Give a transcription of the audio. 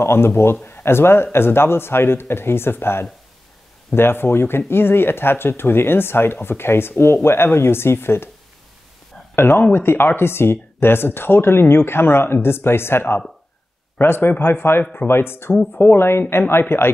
On the board, as well as a double-sided adhesive pad. Therefore, you can easily attach it to the inside of a case or wherever you see fit. Along with the RTC, there's a totally new camera and display setup. Raspberry Pi 5 provides two 4-lane MIPI